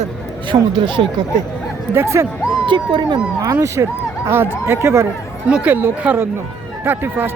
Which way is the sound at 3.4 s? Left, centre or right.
Right.